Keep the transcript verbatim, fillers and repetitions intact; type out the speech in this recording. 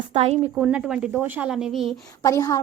వస్తాయి. మీకు ఉన్నటువంటి దోషాలు అనేవి పరిహారం.